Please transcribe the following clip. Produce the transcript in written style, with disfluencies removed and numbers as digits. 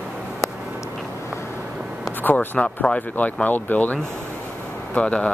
Of course, not private like my old building, but